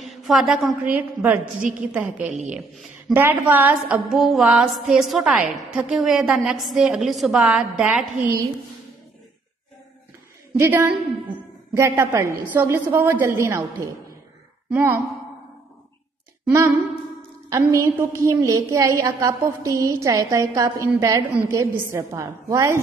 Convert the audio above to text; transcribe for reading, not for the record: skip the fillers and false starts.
For the concrete, बजरी की तह के लिए। Dad was, Abu was थे, सो टायर्ड, थके हुए, the next day, अगली सुबह, that he didn't get up early, so अगली सुबह वो जल्दी ना उठे। मम, अम्मी, टुक हिम, लेके आई, a cup of T, चाय का एक cup, in bed, उनके बिस्तर पर। वाइल।